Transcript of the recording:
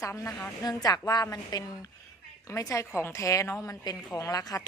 ซ้ำนะคะ เนื่องจากว่ามันเป็น ไม่ใช่ของแท้เนาะมันเป็นของราคา